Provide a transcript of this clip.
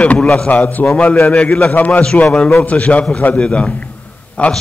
הוא לחץ, הוא אמר לי, אני אגיד לך משהו, אבל אני לא רוצה שאף אחד ידע. אח.